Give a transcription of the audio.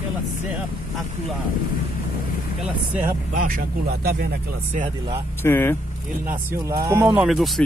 Aquela serra acolá, aquela serra baixa acolá, tá vendo aquela serra de lá? Sim. Ele nasceu lá. Como é o nome do sítio?